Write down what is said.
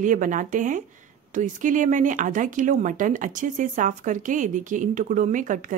लिए बनाते हैं। तो इसके लिए मैंने आधा किलो मटन अच्छे से साफ़ करके ये देखिए इन टुकड़ों में कट कर।